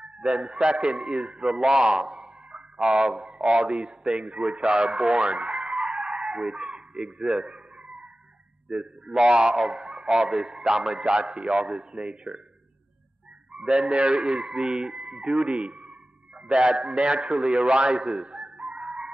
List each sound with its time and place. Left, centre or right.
0.0 s speech: right
2.8 s a man's voice: right
5.5 s chicken: centre
6.7 s a sound: right
7.1 s a man's voice: centre
8.6 s a man's voice: centre
13.7 s a man's voice: centre
16.7 s a man's voice: right
18.3 s dog: centre